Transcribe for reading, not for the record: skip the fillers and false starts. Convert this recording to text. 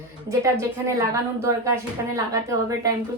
যেটা যেখানে লাগানোর দরকার সেখানে লাগাতে হবে টাইম টু।